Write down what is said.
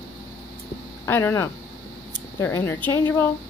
I don't know. They're interchangeable.